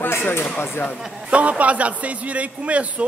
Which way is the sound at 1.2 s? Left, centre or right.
Right.